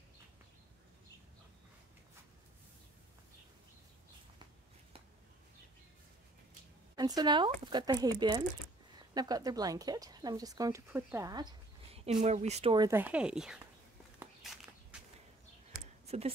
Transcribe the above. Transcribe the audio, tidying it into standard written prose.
And so now I've got the hay bin and I've got their blanket, and I'm just going to put that in where we store the hay. So this